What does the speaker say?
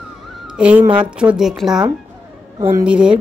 এই মাত্র দেখলাম মন্দিরের।